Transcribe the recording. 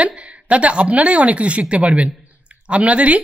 তাতে আপনারাই অনেক কিছু শিখতে পারবেন, আপনাদেরই।